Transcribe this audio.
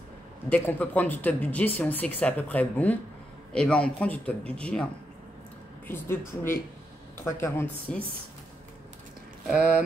Dès qu'on peut prendre du top budget, si on sait que c'est à peu près bon, eh ben on prend du top budget. Hein. Cuisse de poulet, 3,46.